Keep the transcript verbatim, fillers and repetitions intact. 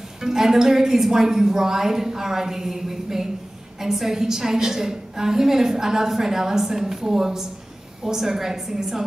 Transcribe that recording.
And the lyric is, "Won't you ride, R I D E, with me?" And so he changed it. Uh, him and a, another friend, Alison Forbes, also a great singer-songwriter.